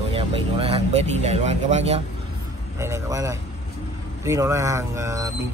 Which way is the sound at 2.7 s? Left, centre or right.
Centre.